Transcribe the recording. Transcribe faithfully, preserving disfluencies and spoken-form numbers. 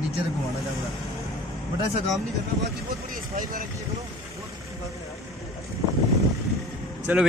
नीचे तक घुमाना चाहूँगा, बट ऐसा काम नहीं करना। बाकी बहुत बड़ी सफाई वगैरह किया करो, बहुत अच्छी बात है यार। चलो।